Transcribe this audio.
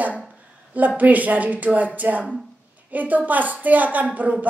Lebih dari 2 jam itu pasti akan berubah.